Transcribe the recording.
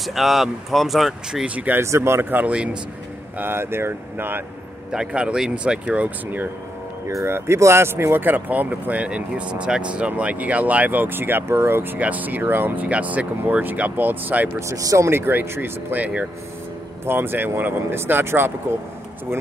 Palms aren't trees, you guys. They're monocotyledons. They're not dicotyledons like your oaks and your people ask me what kind of palm to plant in Houston, Texas. I'm like, you got live oaks, you got bur oaks, you got cedar elms, you got sycamores, you got bald cypress. There's so many great trees to plant here. Palms ain't one of them. It's not tropical. So when